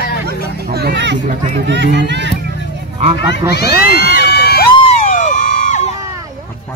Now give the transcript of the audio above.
Nomor 17 dulu. Angkat crossing.